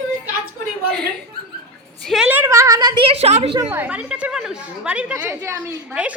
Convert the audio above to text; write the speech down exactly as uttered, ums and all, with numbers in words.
কাজ করি বলেন। ছেলের বাহানা দিয়ে সব সময়। বাড়ির কাছে মানুষ, বাড়ির কাছে। আমি। এই।